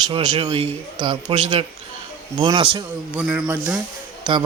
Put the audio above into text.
আশেপাশে ওই তার পরিচিত এক বোন আছে, ওই বোনের মাধ্যমে তার।